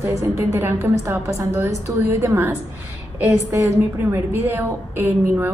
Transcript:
Ustedes entenderán que me estaba pasando de estudio y demás. Este es mi primer video en mi nuevo